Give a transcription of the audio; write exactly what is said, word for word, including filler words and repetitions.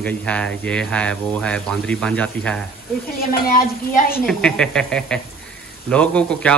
गई है, ये है, वो है, बांदरी बन जाती है। इसलिए मैंने आज किया ही नहीं है। लोगों को क्या।